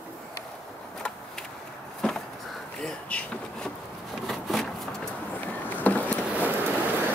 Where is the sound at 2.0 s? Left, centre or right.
Centre.